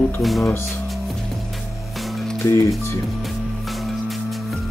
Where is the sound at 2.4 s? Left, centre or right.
Left.